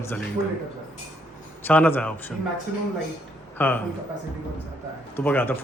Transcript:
झाले एकदम. छानच आहे option. Maximum light फुल कपॅसिटीवर जात आहे. तो बघा आता.